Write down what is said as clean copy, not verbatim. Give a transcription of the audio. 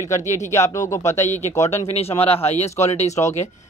करती है, ठीक है। आप लोगों को पता ही है कि कॉटन फिनिश हमारा highest quality stock है।